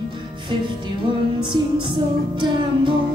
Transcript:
51 seems so damn old.